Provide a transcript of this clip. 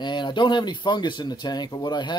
And I don't have any fungus in the tank, but what I